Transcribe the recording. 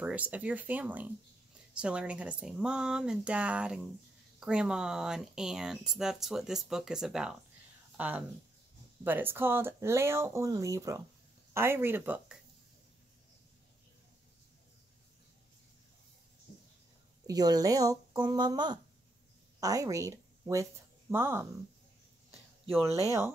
Of your family. So learning how to say mom and dad and grandma and aunt. That's what this book is about. But it's called Leo un Libro. I read a book. Yo leo con mamá. I read with mom. Yo leo.